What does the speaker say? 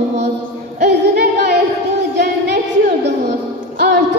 Özünə qayıtdı cənnət yurdumuz. Artıq.